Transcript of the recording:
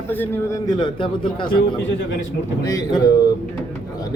आता जे निवेदन दिलं त्याबद्दल काय सांगाल? पीओपीच्या गणेश मूर्ती. नाही.